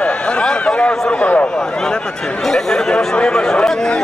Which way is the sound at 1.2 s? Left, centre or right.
Left.